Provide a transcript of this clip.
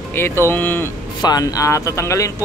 Itong fan, tatanggalin po.